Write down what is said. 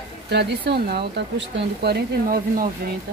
Tradicional tá custando R$ 49,90.